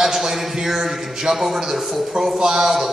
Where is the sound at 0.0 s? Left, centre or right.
Centre.